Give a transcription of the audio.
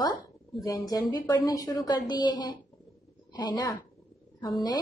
और व्यंजन भी पढ़ने शुरू कर दिए हैं, है ना? हमने।